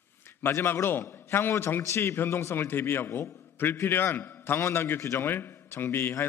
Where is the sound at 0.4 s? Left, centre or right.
Left.